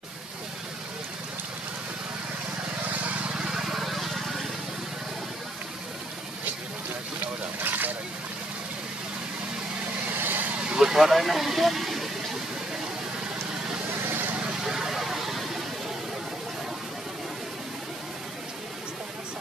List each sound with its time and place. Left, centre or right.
3.3 s vehicle: centre
7.6 s a sound: right
10.1 s vehicle: right
10.8 s speech: centre
14.0 s vehicle: right
14.6 s vehicle: centre